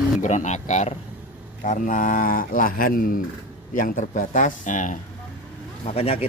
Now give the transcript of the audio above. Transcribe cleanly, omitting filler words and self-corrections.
Ground akar. Karena lahan yang terbatas, makanya